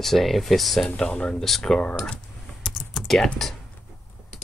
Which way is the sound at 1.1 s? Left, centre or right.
Left.